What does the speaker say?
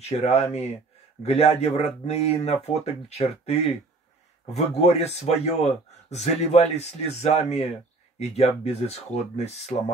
Вечерами, глядя в родные на фото черты, вы горе свое заливали слезами, идя в безысходность, сломав.